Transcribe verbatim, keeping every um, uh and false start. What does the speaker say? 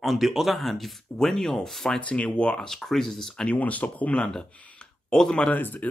On the other hand, if when you're fighting a war as crazy as this and you want to stop Homelander, all that matters is,